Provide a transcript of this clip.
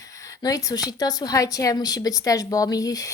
No i cóż, i to słuchajcie, musi być też, bo mi